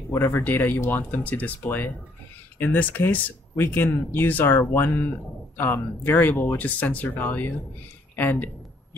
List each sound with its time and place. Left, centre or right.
0.1 s speech: left